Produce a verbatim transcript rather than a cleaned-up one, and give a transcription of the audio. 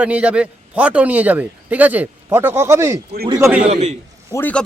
নিয়ে যাবে, ফটো নিয়ে যাবে, ঠিক আছে? ফটো ক কপি? কুড়ি কপি। কুড়ি কপি।